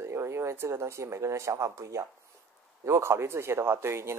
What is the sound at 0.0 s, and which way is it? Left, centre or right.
Speech, right.